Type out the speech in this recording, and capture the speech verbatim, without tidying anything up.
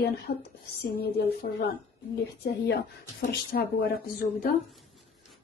نحط في الصينية ديال الفران اللي حتى هي فرشتها بورق الزبدة.